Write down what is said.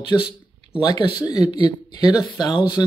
Just like I said, it hit 1,000.